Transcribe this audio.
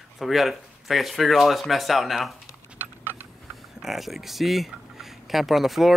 So we gotta, I guess, figure all this mess out now. Alright, so you can see, camper on the floor.